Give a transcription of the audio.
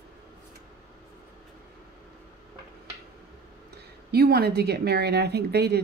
You wanted to get married. I think they did.